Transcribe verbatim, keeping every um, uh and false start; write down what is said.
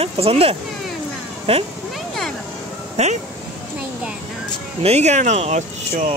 पसंद है? हैं? नहीं कहना। हैं? नहीं कहना। नहीं कहना। अच्छा।